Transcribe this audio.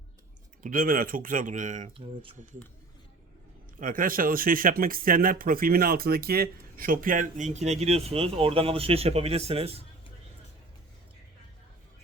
Bu dövmeler çok güzel duruyor ya. Evet, çok iyi. Arkadaşlar, alışveriş yapmak isteyenler profilimin altındaki Shopier linkine giriyorsunuz. Oradan alışveriş yapabilirsiniz.